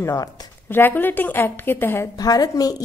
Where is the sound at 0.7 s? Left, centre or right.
Left.